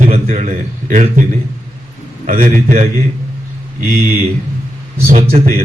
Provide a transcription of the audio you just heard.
ಅಂತೇಳಿ ಹೇಳ್ತೀನಿ. ಅದೇ ರೀತಿಯಾಗಿ ಈ ಸ್ವಚ್ಛತೆ.